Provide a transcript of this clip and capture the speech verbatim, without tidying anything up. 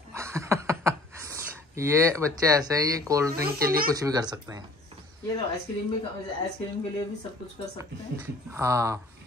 ये बच्चे ऐसे हैं, ये कोल्ड ड्रिंक के लिए कुछ भी कर सकते हैं। ये तो आइसक्रीम भी, आइसक्रीम के लिए भी सब कुछ कर सकते हैं। हाँ।